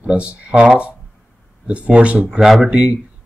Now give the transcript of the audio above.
plus half the force of gravity.